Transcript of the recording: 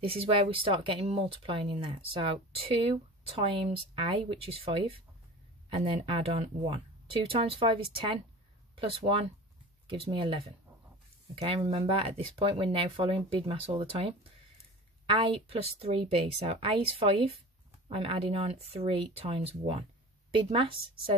This is where we start getting multiplying in there. So 2 times A, which is 5, and then add on 1. 2 times 5 is 10, plus 1 gives me 11. Okay, and remember at this point we're now following BIDMAS all the time. A plus 3b, so A is 5, I'm adding on 3 times 1. BIDMAS says